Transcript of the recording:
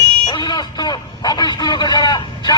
অধীনস্থ অফিসগুলোতে যারা।